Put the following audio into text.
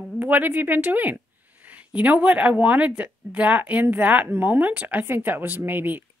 What have you been doing? You know what I wanted that in that moment? I think that was maybe